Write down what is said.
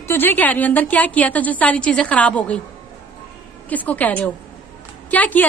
तुझे कह रही हूँ, अंदर क्या किया था जो सारी चीजें खराब हो गई? किसको कह रहे हो? क्या किया?